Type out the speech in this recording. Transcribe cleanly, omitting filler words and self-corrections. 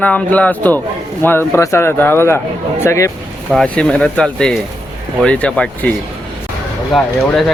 आमला असतो प्रसादाचा. हा बघा, सगळे अशी मेहनत चालते होळीच्या पाठची. बघा एवढ्या.